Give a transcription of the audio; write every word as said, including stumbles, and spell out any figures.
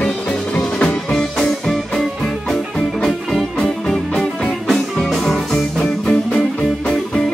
(no speech)